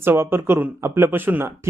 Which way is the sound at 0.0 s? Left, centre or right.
Right.